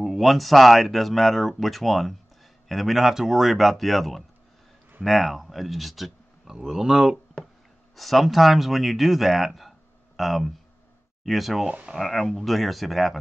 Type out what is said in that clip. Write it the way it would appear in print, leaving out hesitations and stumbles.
One side, it doesn't matter which one, and then we don't have to worry about the other one. Now, just a little note. Sometimes when you do that, you can say, well, I'll do it here and see if it happens.